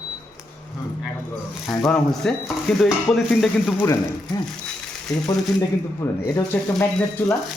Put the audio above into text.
এখন গরম। হ্যাঁ, গরম হচ্ছে, কিন্তু এই পলিথিনটা কিন্তু পুড়ে নেই। হ্যাঁ, এই পলিথিনটা কিন্তু পুড়ে নেই। এটা হচ্ছে একটা ম্যাগনেট চুলা।